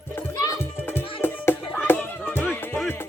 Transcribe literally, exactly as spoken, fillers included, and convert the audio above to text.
বন্ধুরে।